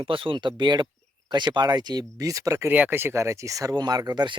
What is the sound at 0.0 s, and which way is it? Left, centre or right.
Speech, right.